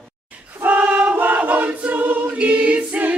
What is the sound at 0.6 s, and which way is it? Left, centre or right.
Choir, right.